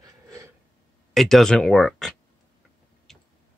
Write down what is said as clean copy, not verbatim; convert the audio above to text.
It doesn't work.